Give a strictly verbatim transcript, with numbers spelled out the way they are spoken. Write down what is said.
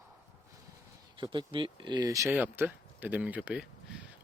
Köpek bir şey yaptı. Dedemin köpeği.